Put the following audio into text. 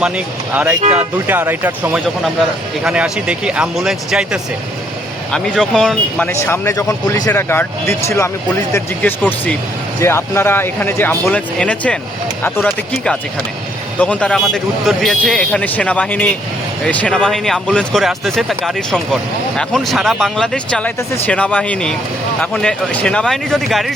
মানে 2:30, 2:30টার সময় যখন আমরা এখানে আসি, দেখি অ্যাম্বুলেন্স যাইতেছে। আমি যখন মানে সামনে যখন পুলিশেরা গার্ড দিচ্ছিল, আমি পুলিশদের জিজ্ঞেস করছি যে আপনারা এখানে যে অ্যাম্বুলেন্স এনেছেন, এত রাতে কী কাজ এখানে? তখন তারা আমাদের উত্তর দিয়েছে এখানে সেনাবাহিনী অ্যাম্বুলেন্স করে আসতেছে, তা গাড়ির সংকট। এখন সারা বাংলাদেশ চালাইতেছে সেনাবাহিনী। এখন সেনাবাহিনী যদি গাড়ির